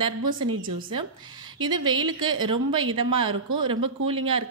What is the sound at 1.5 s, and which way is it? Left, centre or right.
A woman's voice, centre.